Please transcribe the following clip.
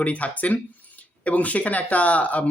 থাকছেন এবং সেখানে একটা